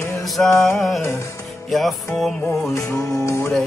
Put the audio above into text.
Neza ya formosura.